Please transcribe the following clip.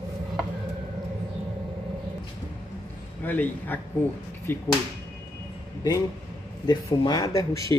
Olha aí a cor que ficou bem defumada, o cheiro.